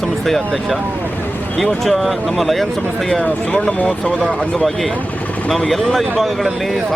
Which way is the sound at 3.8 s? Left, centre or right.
Centre.